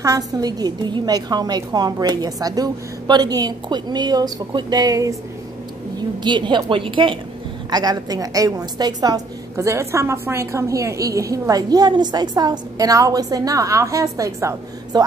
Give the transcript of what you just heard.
Constantly get, do you make homemade cornbread? Yes, I do. But again, quick meals for quick days. You get help where you can. I got a thing of A1 steak sauce, because every time my friend come here and eat, he was like, you have any steak sauce? And I always say, no, I don't have steak sauce. So